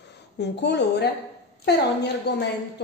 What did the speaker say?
Un colore per ogni argomento.